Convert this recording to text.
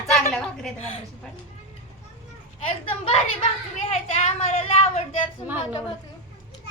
चांगल्या भाकरी आहेत भाकरी पण. एकदम भारी भाकरी आहे त्या, आम्हाला लय आवडतात सुमाच्या भाकरी.